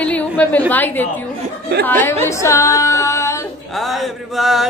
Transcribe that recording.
मिली हूँ, मैं मिलवा ही देती हूँ। Hi Vishal. Hi everyone.